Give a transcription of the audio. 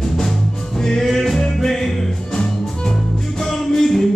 Baby, baby, you're gonna miss me.